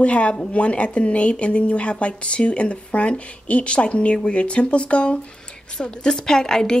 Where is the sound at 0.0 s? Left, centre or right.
Left.